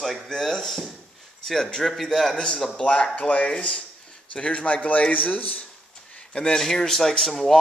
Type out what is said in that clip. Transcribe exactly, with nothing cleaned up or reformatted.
Like this. See how drippy that, and this is a black glaze. So here's my glazes. And then here's like some water.